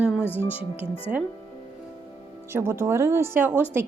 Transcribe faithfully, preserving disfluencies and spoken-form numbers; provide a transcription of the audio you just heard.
З іншим кінцем, щоб утворилися ось такі.